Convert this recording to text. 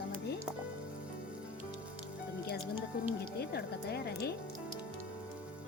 मध्ये आता मी गॅस बंद करून घेते. तडका तयार आहे.